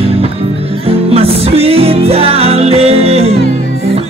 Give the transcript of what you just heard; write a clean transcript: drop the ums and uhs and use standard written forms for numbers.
My sweet darling.